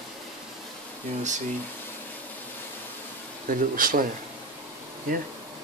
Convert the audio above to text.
You will see the little Slayer. Yeah.